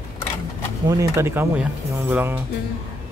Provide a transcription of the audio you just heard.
Oh, ini yang tadi kamu ya, yang bilang.